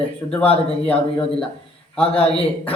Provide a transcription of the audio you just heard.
ಶುದ್ಧವಾದ ಗಂಗೆ ಯಾವುದು ಇರೋದಿಲ್ಲ. ಹಾಗಾಗಿ.